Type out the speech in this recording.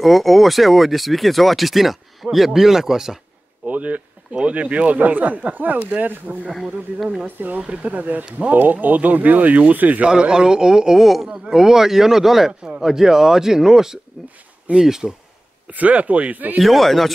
Ovo sve, ovo gdje su vikendice, ova čistina je bilna kosa. Ovdje je bilo dole. Ko je u der? Onda morao bi vam nositi, ovo pripada der. Ovo dole bilo Juse Đaje. Ali ovo i ono dole, a gdje je Ađin nos, nije isto. Sve je to isto. I ovo je, znači.